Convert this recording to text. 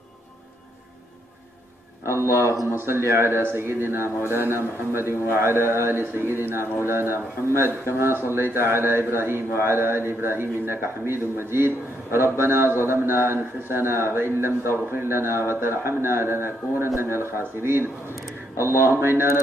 اللهم صل على سيدنا مولانا محمد وعلى آل سيدنا مولانا محمد كما صليت على إبراهيم وعلى آل إبراهيم إنك حميد مجيد. ربنا ظلمنا أنفسنا وإن لم تغفر لنا وترحمنا لنكونن من الخاسرين. اللهم إنا.